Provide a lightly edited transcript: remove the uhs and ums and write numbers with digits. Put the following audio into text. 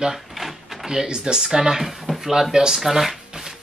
Here is the scanner, flatbed scanner.